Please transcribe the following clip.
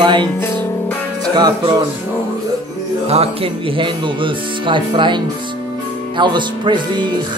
Skyfront. How can we handle this, Skyfriend? Elvis Presley.